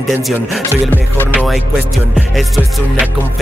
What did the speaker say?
Intención, soy el mejor, no hay cuestión. Eso es una confesión.